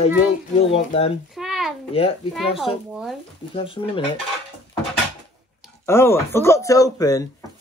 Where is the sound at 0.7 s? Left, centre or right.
Left.